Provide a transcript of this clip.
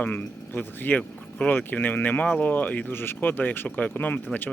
Тут є кроликів немало і дуже шкода, якщо економити на чомусь.